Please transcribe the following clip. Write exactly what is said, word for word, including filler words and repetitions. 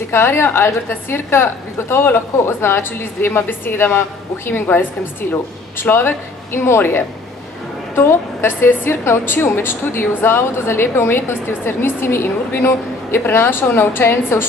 Slikarja Alberta Sirka bi gotovo lahko označili z dvema besedama v hemingwayevskem stilu: človek in morje. To, kar se je Sirk naučil med študiji v Zavodu za lepe umetnosti v Serenissimi in Urbinu, je prenašal na učence v.